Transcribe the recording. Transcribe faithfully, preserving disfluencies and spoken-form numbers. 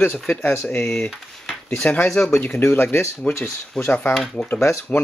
As fit as a the Sennheiser, but you can do it like this, which is which I found work the best. One.